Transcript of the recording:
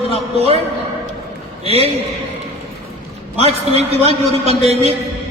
Raptor. Okay. March 21 during pandemic.